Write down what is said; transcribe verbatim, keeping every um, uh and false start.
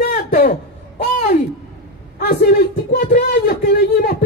Hoy, hace veinticuatro años que venimos.